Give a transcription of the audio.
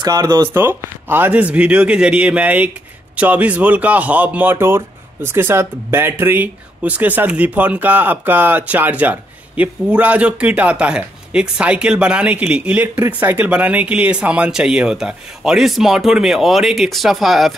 नमस्कार दोस्तों, आज इस वीडियो के जरिए मैं एक 24 वोल्ट का हब मोटर, उसके साथ बैटरी, उसके साथ लिफॉन का आपका चार्जर, ये पूरा जो किट आता है एक साइकिल बनाने के लिए, इलेक्ट्रिक साइकिल बनाने के लिए ये सामान चाहिए होता है। और इस मोटर में और एक एक्स्ट्रा